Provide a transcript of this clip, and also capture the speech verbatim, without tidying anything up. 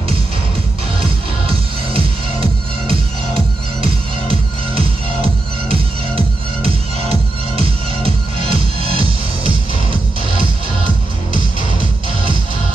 (no speech)